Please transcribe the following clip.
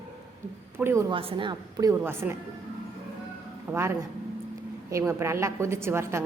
இப்படி ஒரு வாசனை, அப்படி ஒரு வாசனை. பாருங்க, இவங்க இப்போ நல்லா கொதித்து வரட்டாங்க.